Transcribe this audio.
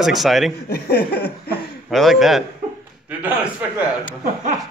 That's exciting. I like that. Did not expect that.